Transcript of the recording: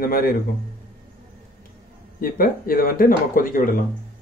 இந்த மாதிரி இருக்கும். இப்போ இதை வந்துட்டு நம்ம கொதிக்க விடலாம்.